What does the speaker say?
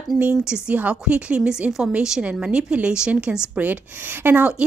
To see how quickly misinformation and manipulation can spread and how